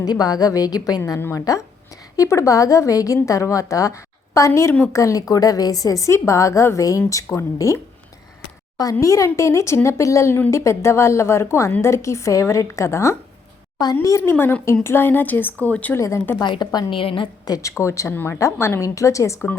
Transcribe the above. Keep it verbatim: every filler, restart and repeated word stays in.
బాగా వేగిపోయింది అనమాట. ఇప్పుడు బాగా వేగిన తర్వాత పన్నీర్ ముక్కల్ని కూడా వేసేసి బాగా వేయించుకోండి. పన్నీర్ అంటేనే చిన్నపిల్లల నుండి పెద్దవాళ్ళ వరకు అందరికీ ఫేవరెట్ కదా. పన్నీర్ని మనం ఇంట్లో అయినా చేసుకోవచ్చు, లేదంటే బయట పన్నీర్ అయినా తెచ్చుకోవచ్చు అనమాట. మనం ఇంట్లో చేసుకుంది.